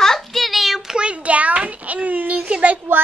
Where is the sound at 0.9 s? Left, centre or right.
Right.